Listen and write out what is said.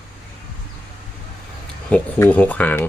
หกคู่หกหาง